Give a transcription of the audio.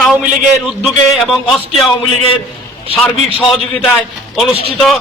আওয়ামী লীগের উদ্যোগে এবং অস্ট্রিয়া আওয়ামী লীগের সার্বিক সহযোগিতায় অনুষ্ঠিত।